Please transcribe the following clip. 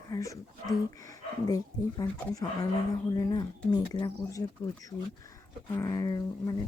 আর সত্যি দেখতেই পাচ্ছ সকালবেলা হলে না মেঘলা করছে প্রচুর, আর মানে।